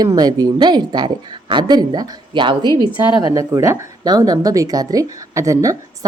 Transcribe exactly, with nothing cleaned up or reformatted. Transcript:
ನೆಮ್ಮದಿಯಿಂದ ಇರ್ತಾರೆ. ಆದ್ದರಿಂದ ಯಾವುದೇ ವಿಚಾರವನ್ನು ಕೂಡ ನಾವು ನಂಬಬೇಕಾದ್ರೆ ಅದನ್ನು.